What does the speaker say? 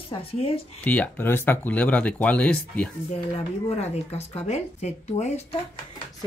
Así es. Tía, pero esta culebra, ¿de cuál es, tía? De la víbora de cascabel. Se tuesta, se